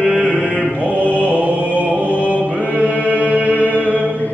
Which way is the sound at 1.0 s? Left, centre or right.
Left.